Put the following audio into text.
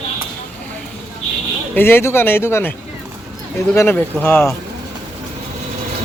এই যে এই দোকানে, এই দোকানে, এই দোকানে বেকু। হ্যাঁ।